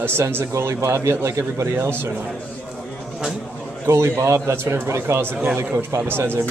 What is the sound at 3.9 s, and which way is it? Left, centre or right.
A man's voice, right.